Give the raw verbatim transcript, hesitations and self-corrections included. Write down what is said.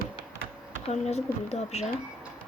On mnie zgubił, dobrze.